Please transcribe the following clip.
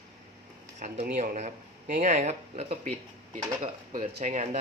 ขันตรงนี้ออกนะครับ ง่ายๆครับ แล้วก็ปิดแล้วก็เปิดใช้งานได้